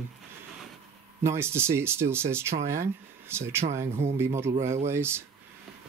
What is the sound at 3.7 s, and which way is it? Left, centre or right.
Speech, centre.